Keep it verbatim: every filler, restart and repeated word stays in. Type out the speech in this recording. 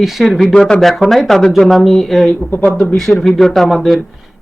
বিশের ভিডিওটা দেখো নাই, তাদের জন্য আমি এই উপপাদ্য বিশের ভিডিওটা আমাদের।